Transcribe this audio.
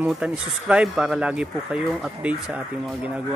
Kalimutan i-subscribe para lagi po kayong update sa ating mga ginagawa.